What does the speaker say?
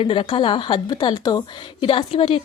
రెండు రకాల అద్భుతాలతో ఈ రాశి వారి.